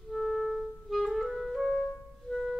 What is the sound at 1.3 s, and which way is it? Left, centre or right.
Music, centre.